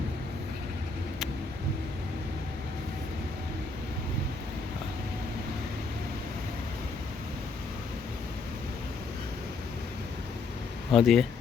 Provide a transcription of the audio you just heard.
Hadi.